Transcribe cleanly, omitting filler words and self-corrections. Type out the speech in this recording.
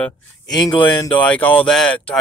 England, like all that.